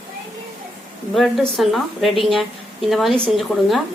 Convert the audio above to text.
Bread chana ரெடிங்க. இந்த மாதிரி செஞ்சு கொடுங்க.